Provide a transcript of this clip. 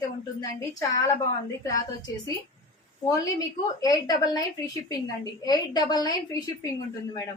ఉంటుందండి. చాలా బాగుంది క్లాత్ వచ్చేసి. ఓన్లీ మీకు 899 ఫ్రీ షిప్పింగ్ అండి. 899 ఫ్రీ షిప్పింగ్ ఉంటుంది మేడం.